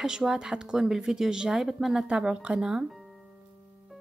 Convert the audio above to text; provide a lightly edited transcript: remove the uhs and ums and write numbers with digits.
الحشوات حتكون بالفيديو الجاي، بتمنى تتابعوا القناة.